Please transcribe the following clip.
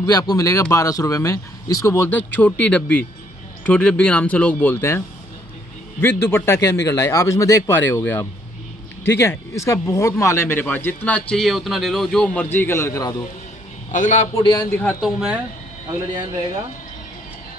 भी आपको मिलेगा 1200 रुपये में। इसको बोलते हैं छोटी डब्बी, छोटी डब्बी के नाम से लोग बोलते हैं, with dupatta chemical die. आप इसमें देख पा रहे होगे आप, ठीक है। इसका बहुत माल है मेरे पास, जितना चाहिए उतना ले लो, जो मर्जी कलर करा दो। अगला आपको डिजाइन दिखाता हूँ मैं, अगला डिजाइन रहेगा।